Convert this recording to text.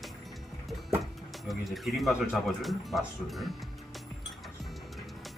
여기 이제 비린 맛을 잡아줄 맛술.